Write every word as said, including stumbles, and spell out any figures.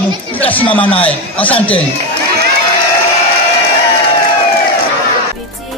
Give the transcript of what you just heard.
Tutasimama naye. Asanteni.